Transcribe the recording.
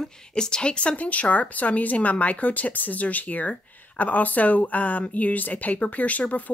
Is take something sharp. So I'm using my microtip scissors here. I've also used a paper piercer before.